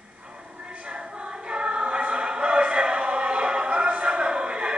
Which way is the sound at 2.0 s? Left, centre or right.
Right.